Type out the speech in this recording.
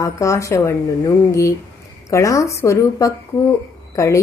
ಆಕಾಶವನ್ನು ನುಂಗಿ ಕಳಾಸ್ವರೂಪಕ್ಕೂ.